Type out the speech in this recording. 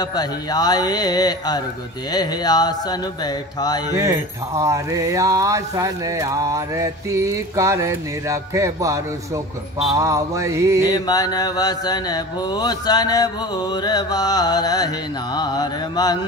पही आए अर्घ देह आसन बैठाए। बैठारे आसन आरती कर निरख बर सुख पावही। मन वसन भूषण भूर बारह नार।